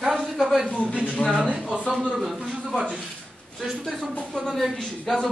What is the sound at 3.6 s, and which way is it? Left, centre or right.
Speech, centre.